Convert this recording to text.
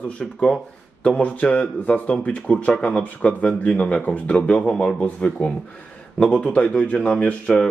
Szybko, to możecie zastąpić kurczaka na przykład wędliną jakąś drobiową albo zwykłą. No bo tutaj dojdzie nam jeszcze